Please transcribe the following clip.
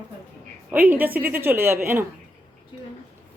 ওই ইন্টারসিটিতে চলে যাবে। এনো।